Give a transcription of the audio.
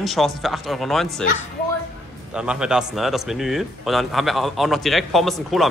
Chancen für 8,90 €. Ja, dann machen wir das, ne? Das Menü. Und dann haben wir auch noch direkt Pommes und Cola.